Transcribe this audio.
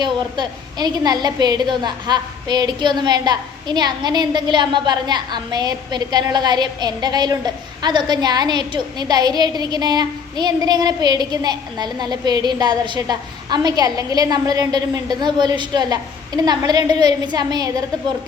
ഓർത്ത് എനിക്ക് നല്ല പേടി തോന്നുക. ഹാ, പേടിക്കൊന്നും വേണ്ട. ഇനി അങ്ങനെ എന്തെങ്കിലും അമ്മ പറഞ്ഞാൽ അമ്മയെ മെരുക്കാനുള്ള കാര്യം എന്റെ കയ്യിലുണ്ട്. അതൊക്കെ ഞാൻ ഏറ്റു. നീ ധൈര്യമായിട്ടിരിക്കണേ. നീ എന്തിനാ ഇങ്ങനെ പേടിക്കുന്നേ? എന്നാലും നല്ല പേടിയുണ്ട് ആദർശേട്ടാ. അമ്മയ്ക്ക് അല്ലെങ്കിലേ നമ്മൾ രണ്ടുപേരും മിണ്ടുന്നത് പോലും ഇഷ്ടമല്ല. ഇനി നമ്മൾ രണ്ടുപേരും ഒരുമിച്ച് അമ്മയെ എതിർത്ത് പുറത്ത്.